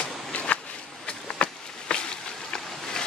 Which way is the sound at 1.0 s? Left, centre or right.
Left.